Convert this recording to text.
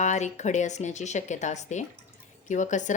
बारीक खडे असण्याची शक्यता असते किंवा कचरा.